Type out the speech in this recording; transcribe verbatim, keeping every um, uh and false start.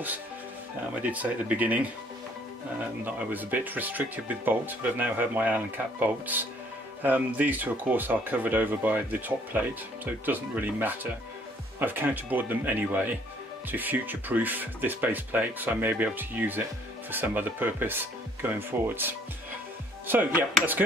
Um, I did say at the beginning um, that I was a bit restricted with bolts, but I've now had my Allen cap bolts. Um, these two, of course, are covered over by the top plate, so it doesn't really matter. I've counterbored them anyway to future-proof this base plate, so I may be able to use it for some other purpose going forwards. So yeah, that's good.